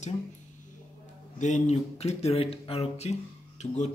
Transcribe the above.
Then you click the right arrow key to go.